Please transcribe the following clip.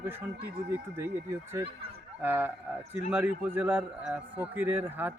লোকেশনটি যদি একটু দেই, এটি হচ্ছে চিলমারী উপজেলার ফকিরের হাট।